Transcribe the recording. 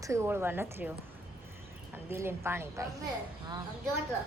ઓળવા નથી રહ્યો અને બિલીને પાણી પાય. હા.